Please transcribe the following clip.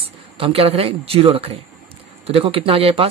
तो हम क्या रख रहे हैं, 0 रख रहे हैं। तो देखो कितना आ गया पास।